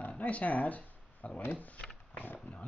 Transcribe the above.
Nice hat, by the way.